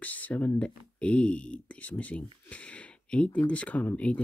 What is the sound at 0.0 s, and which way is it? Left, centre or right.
Speech, left.